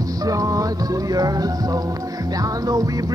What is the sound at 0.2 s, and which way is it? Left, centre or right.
Music, right.